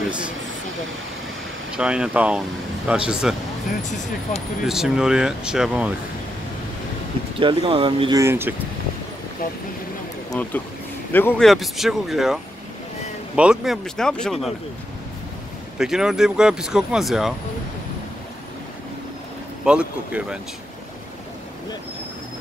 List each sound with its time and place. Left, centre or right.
1.8 s speech: centre
7.3 s speech: right
10.3 s speech: centre
13.4 s speech: centre
15.8 s speech: centre
19.6 s speech: centre